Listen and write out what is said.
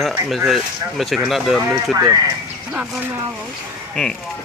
ฮะไม่ใช่คณะเดิมไม่ใช่ชุดเดิม อืม